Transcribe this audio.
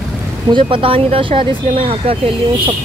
मुझे पता नहीं था शायद, इसलिए मैं यहाँ पे अकेली हूँ। सब।